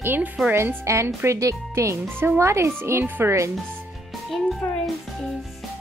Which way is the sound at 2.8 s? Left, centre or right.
Right.